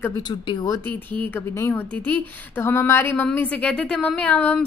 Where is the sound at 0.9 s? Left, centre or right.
Left.